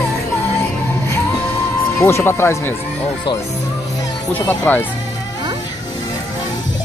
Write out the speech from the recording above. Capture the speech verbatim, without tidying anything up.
Puxa pra trás mesmo. Oh, sorry. Puxa pra trás.